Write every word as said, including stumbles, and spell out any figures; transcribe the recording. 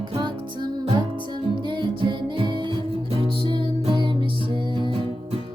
Kalktım baktım gecenin üçündeymişim.